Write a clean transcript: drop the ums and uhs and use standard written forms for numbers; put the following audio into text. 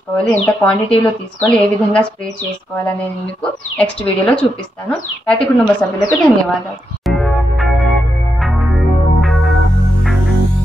ఎంత క్వాంటిటీలో తీసుకోవాలి, ఏ విధంగా స్ప్రే చేసుకోవాలి అనేది మీకు నెక్స్ట్ వీడియోలో చూపిస్తాను. రైతు కుటుంబ సభ్యులకు ధన్యవాదాలు.